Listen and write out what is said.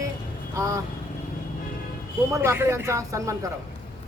कोमल वाकळे यांचा सन्मान करावा.